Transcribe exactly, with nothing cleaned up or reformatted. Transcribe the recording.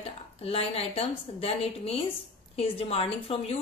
line items, then it means he is demanding from you.